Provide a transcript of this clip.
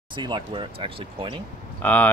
See like where it's actually pointing?